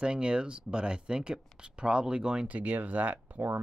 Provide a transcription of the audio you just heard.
thing is, but I think it's probably going to give that poor